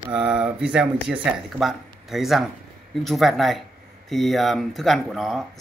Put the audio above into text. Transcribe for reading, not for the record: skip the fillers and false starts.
Video mình chia sẻ thì các bạn thấy rằng những chú vẹt này thì thức ăn của nó.